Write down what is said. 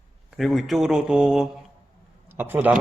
그리고 이쪽으로도 앞으로 나가.